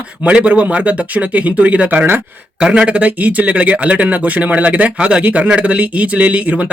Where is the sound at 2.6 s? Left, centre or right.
Right.